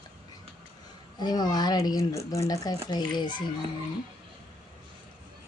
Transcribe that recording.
అది మా వారు అడిగిండ్రు దొండకాయ ఫ్రై చేసి అని.